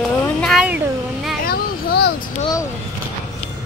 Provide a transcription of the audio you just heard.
Ronaldo, Ronaldo, hold, hold.